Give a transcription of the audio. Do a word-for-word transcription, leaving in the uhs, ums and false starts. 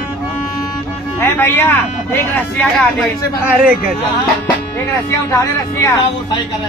ए भैया एक रसिया का दे। अरे गजब, एक रसिया उठा दे रसिया।